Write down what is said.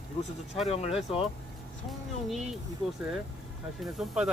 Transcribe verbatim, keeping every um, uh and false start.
이곳에서 촬영을 해서 성룡이 이곳에 자신의 손바닥.